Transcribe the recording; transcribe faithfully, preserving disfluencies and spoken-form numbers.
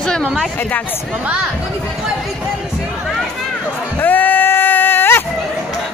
Ζωή, μαμά. Εντάξει. Μαμά. Ε!